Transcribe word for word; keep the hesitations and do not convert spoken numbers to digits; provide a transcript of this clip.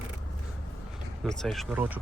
На цей шнурочок.